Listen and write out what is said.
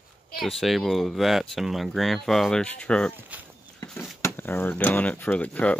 Disable the VATS in my grandfather's truck. Now we're doing it for the cut.